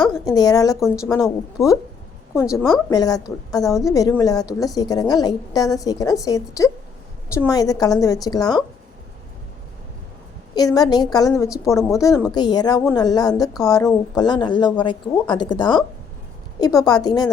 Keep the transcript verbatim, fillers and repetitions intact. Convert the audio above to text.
இந்த இறால கொஞ்சமாக நான் உப்பு, கொஞ்சமாக மிளகாத்தூள், அதாவது வெறும் மிளகாத்தூளில் சேர்க்குறேங்க. லைட்டாக தான் சேர்க்குறேன். சேர்த்துட்டு சும்மா இதை கலந்து வச்சுக்கலாம். இது மாதிரி நீங்கள் கலந்து வச்சு போடும்போது நமக்கு இறாவும் நல்லா வந்து காரம் உப்பெல்லாம் நல்லா உரைக்கும். அதுக்கு தான். இப்போ பார்த்திங்கன்னா இந்த.